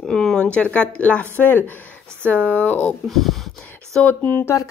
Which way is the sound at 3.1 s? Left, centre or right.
Centre.